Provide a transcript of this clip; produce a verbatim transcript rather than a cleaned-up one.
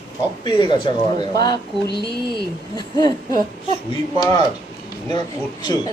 সব পেয়ে গেছে একেবারে। ধোপা কুলি। সুইপার না করছো।